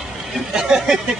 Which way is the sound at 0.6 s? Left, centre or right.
Centre.